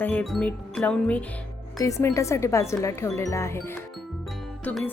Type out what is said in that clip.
हे मीठ लावून मी 30 मिनटासाठी बाजूला ठेवलेलं आहे. तुम्ही.